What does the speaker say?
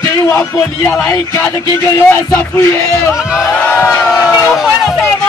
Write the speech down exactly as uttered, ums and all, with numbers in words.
Tenho uma folia lá em casa, quem ganhou essa fui eu. Não foi, não, seu irmão.